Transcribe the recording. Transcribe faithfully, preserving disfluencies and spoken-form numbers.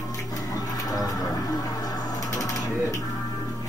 Oh, shit.